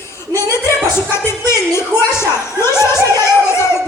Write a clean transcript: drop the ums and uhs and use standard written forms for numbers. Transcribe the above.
Не треба шукати винних, Гоша. Ну що ж я його загубила?